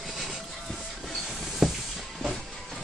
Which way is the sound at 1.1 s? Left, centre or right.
Centre.